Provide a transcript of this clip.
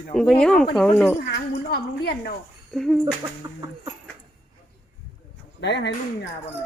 มันบ่ยอมเขาเนาะ หางหมุนอ้อมโรงเรียนเนาะ ได้ให้ลุงยาบ่